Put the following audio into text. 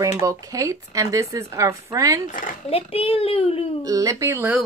Rainbow Kate, and this is our friend Lippy Lulu. Lippy Lulu.